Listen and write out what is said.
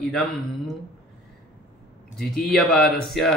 इदं द्वितीयपादस्य।